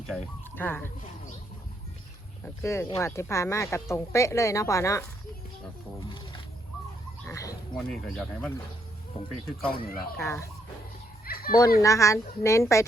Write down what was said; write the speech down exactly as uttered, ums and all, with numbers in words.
ใจ ค่ะ ก็คืองวดที่ผ่านมากับตรงเป๊ะเลยเนาะพ่อเนาะ ครับผม วันนี้ก็อยากให้มันตรงปีคือเก่านี่ล่ะ ค่ะ บนนะคะ เน้นไป